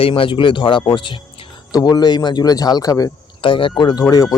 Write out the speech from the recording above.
এই মাছগুলো ধরা পড়ছে। তো বললো এই মাছগুলো ঝাল খাবে, তাই এক এক করে ধরে ওপর।